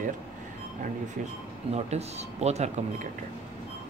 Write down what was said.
And if you notice, both are communicated.